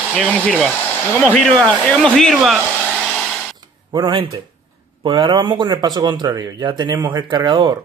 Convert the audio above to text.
Mira cómo girba, mira cómo girba, mira cómo girba. Bueno, gente, pues ahora vamos con el paso contrario. Ya tenemos el cargador.